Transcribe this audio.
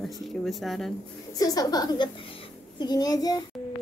Masih kebesaran. Susah banget. Segini aja.